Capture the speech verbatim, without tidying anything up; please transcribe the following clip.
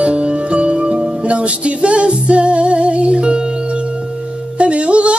Não estivessem a meu lado.